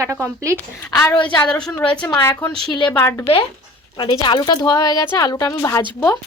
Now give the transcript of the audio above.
কাটা কমপ্লিট। আর ওই যে আদা রসুন রয়েছে, মা এখন শিলে বাটবে। আর এই যে আলুটা ধোয়া হয়ে গেছে, আলুটা আমি ভাজবো।